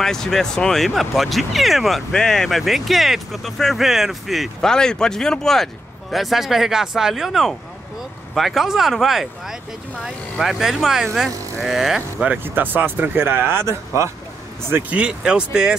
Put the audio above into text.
Mais tiver som aí, mas pode vir, mano. Vem, mas vem quente, porque eu tô fervendo, fi. Fala aí, pode vir ou não pode? Pode, você acha que vai arregaçar ali ou não? Um pouco. Vai causar, não vai? Vai até demais. Vai até demais, né? É. Agora aqui tá só as tranqueiraiadas, ó. Isso aqui é os TS.